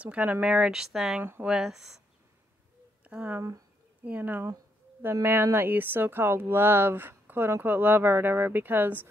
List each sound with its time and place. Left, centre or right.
0.0 s speech: centre
3.0 s speech: centre